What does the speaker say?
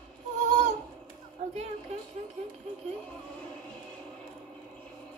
Oh, okay.